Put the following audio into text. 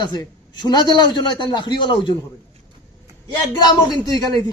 আছে, সোনা জেলা ওজন হয়, তাহলে লাকড়িওয়ালা ওজন হবে। 1 গ্রামও কিন্তু এখানে।